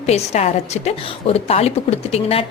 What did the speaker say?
பேஸ்ட்டாக அரைச்சிட்டு ஒரு தாளிப்பு கொடுத்துட்டிங்கன்னா.